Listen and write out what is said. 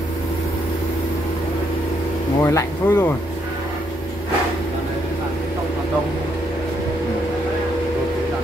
Ngồi lạnh thôi rồi. Đông.